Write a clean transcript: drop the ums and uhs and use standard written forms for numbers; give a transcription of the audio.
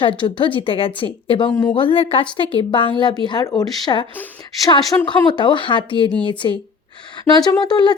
যুদ্ধ জিতে গেছে এবং মুঘলদের কাছ থেকে বাংলা, বিহার, ওড়িশা শাসন ক্ষমতাও হাতিয়ে নিয়েছে। নজমুদ্দৌলা।